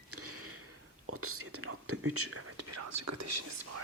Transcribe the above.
37.3, evet, birazcık ateşiniz var.